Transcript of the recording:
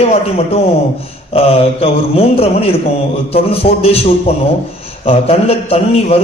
வாட்டி மட்டும் ஒரு 3:30 மணி இருக்கும், தொடர்ந்து 4 டேஸ் ஷூட் பண்ணோம். கண்ணில் தண்ணி.